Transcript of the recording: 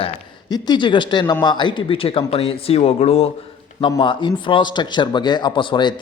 ಇತ್ತೀಚೆಗಷ್ಟೇ ನಮ್ಮ IT BT company ಸಿಇಒಗಳು ನಮ್ಮ ಇನ್ಫ್ರಾಸ್ಟ್ರಕ್ಚರ್ ಬಗ್ಗೆ ಅಪಸ್ವರ.